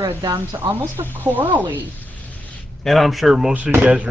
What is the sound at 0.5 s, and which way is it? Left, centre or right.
Speech, right.